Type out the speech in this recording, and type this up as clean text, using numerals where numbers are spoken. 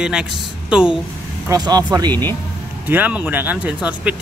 Nex 2 crossover ini dia menggunakan sensor speed.